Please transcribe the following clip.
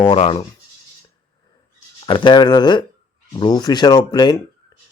ആണ്. അടുത്ത വരുന്നത് blue Fisher opaline.